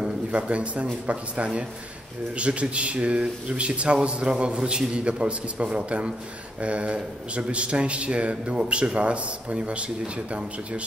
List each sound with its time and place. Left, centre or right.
0.3 s a man's voice: right